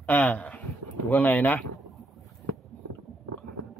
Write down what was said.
ดูข้างในนะ